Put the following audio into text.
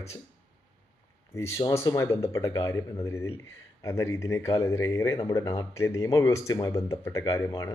വിശ്വാസവുമായി ബന്ധപ്പെട്ട കാര്യം എന്ന രീതിയിനേക്കാൾ ഏറെ നമ്മുടെ നാട്ടിലെ നിയമവ്യവസ്ഥയുമായി ബന്ധപ്പെട്ട കാര്യമാണ്.